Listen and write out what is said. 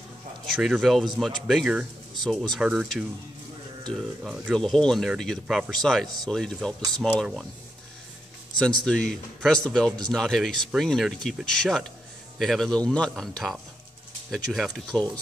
Schrader valve is much bigger, so it was harder to drill a hole in there to get the proper size, so they developed a smaller one. Since the Presta valve does not have a spring in there to keep it shut, they have a little nut on top that you have to close.